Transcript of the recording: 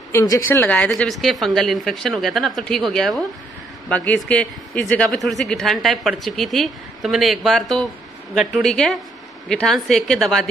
Injection लगाया था जब इसके फंगल इन्फेक्शन हो गया था ना, अब तो ठीक हो गया है वो। बाकी इसके इस जगह पे थोड़ी सी गिठान टाइप पड़ चुकी थी, तो मैंने एक बार तो गट्टूड़ी के गिठान सेक के दबा दी।